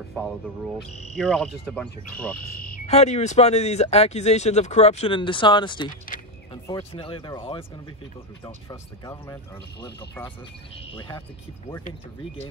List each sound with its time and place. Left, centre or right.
1.1 s speech: centre
2.9 s speech: left
8.6 s speech: centre